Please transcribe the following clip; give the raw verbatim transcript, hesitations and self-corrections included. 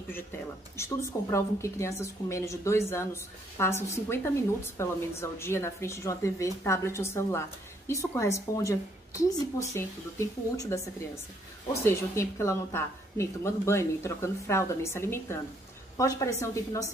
De tela. Estudos comprovam que crianças com menos de dois anos passam cinquenta minutos, pelo menos, ao dia na frente de uma T V, tablet ou celular. Isso corresponde a quinze por cento do tempo útil dessa criança, ou seja, o tempo que ela não tá nem tomando banho, nem trocando fralda, nem se alimentando. Pode parecer um tempo inocente,